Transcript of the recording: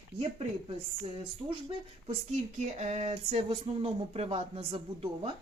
Є припис служби, оскільки це в основному приватна забудова.